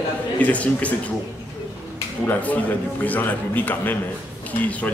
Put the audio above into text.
Ils estiment que c'est trop pour la fille du président de la République quand même, hein, qui soit.